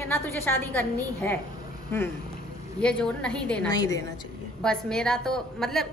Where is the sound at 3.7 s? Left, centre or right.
Centre.